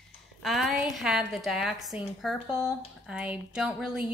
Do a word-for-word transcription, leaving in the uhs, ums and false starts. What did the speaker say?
I have the dioxazine purple. I don't really